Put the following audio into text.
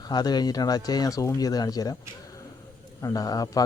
അത് കഴിഞ്ഞിട്ടാണ് അച്ഛയെ ഞാൻ സൂം ചെയ്ത് കാണിച്ചു തരാം. കണ്ടോ, ആ.